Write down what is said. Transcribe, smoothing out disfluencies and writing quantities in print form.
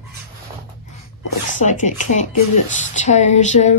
Looks like it can't get its tires over.